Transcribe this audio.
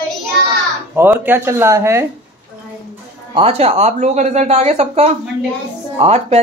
और क्या चल रहा है? अच्छा, आप लोगों का रिजल्ट आ गया सबका? आज।